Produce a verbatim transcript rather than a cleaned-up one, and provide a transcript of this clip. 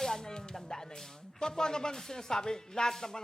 Kaya niya yung nagdaan na yon? Totoo naman ang sinasabi, lahat naman.